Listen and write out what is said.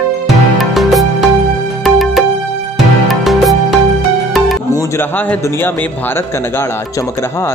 गूंज रहा है दुनिया में भारत का नगाड़ा, चमक रहा।